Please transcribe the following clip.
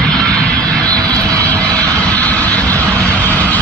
(no speech)